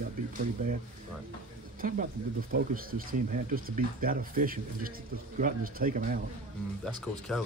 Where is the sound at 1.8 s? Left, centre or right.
Right.